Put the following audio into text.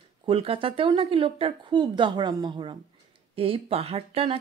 কলকাতাতেও নাকি লোকটার খুব দহরম মহরম। এই পাহাড়টা নাকি।